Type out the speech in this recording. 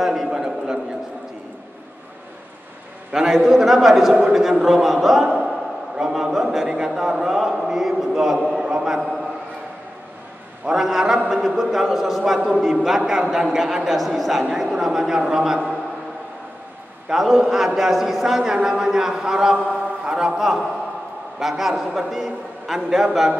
Pada bulan yang suci. Karena itu kenapa disebut dengan Ramadan? Ramadan dari kata ra mim dhad, romat. Orang Arab menyebut kalau sesuatu dibakar dan nggak ada sisanya itu namanya romat. Kalau ada sisanya namanya haraqah, bakar. Seperti Anda bakar.